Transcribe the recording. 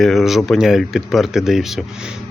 Жопеня підперти, да і все.